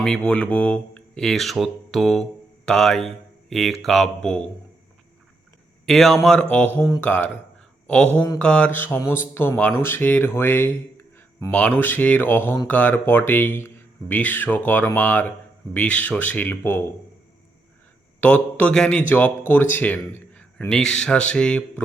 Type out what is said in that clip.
আমি বলবো এ সত্য, তাই এ কাব্য। এ আমার অহংকার, অহংকার সমস্ত মানুষের হয়ে, মানুষের অহংকার পটেই বিশ্বকর্মার বিশ্বশিল্প। তত্ত্বজ্ঞানী জপ করছেন নিঃশ্বাসে।